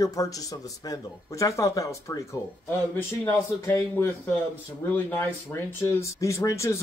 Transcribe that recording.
Your purchase of the spindle, which I thought that was pretty cool. The machine also came with some really nice wrenches. These wrenches